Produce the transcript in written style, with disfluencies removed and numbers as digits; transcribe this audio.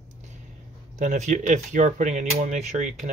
Then if you're putting a new one, make sure you connect.